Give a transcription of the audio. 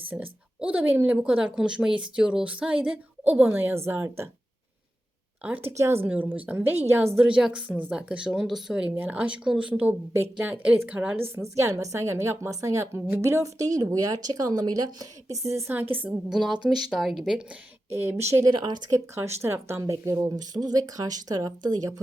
O da benimle bu kadar konuşmayı istiyor olsaydı o bana yazardı. Artık yazmıyorum o yüzden ve yazdıracaksınız arkadaşlar, onu da söyleyeyim. Yani aşk konusunda o beklen, evet kararlısınız, gelmezsen gelme, yapmazsan yapma. Bir blöf değil bu, gerçek anlamıyla bir sizi sanki bunaltmışlar gibi bir şeyleri artık hep karşı taraftan bekler olmuşsunuz ve karşı tarafta da